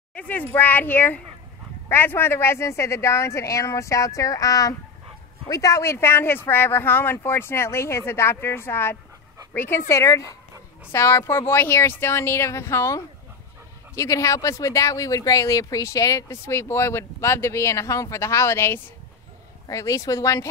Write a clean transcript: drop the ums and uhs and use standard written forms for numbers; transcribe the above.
This is Brad here. Brad's one of the residents at the Darlington Animal Shelter. We thought we had found his forever home. Unfortunately, his adopters reconsidered. So our poor boy here is still in need of a home. If you can help us with that, we would greatly appreciate it. The sweet boy would love to be in a home for the holidays, or at least with one pet.